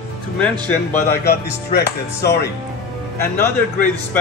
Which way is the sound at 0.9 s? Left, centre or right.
Left.